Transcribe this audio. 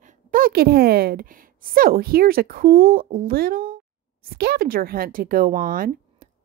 Buckethead. So here's a cool little scavenger hunt to go on.